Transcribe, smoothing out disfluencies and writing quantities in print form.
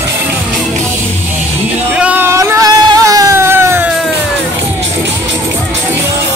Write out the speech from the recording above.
يا علي.